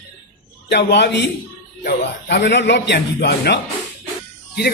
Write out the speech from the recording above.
ပျောက်သွားပြီပျောက်သွားဒါဆိုတော့ lock ပြန်ပြီးသွားပြီနော်။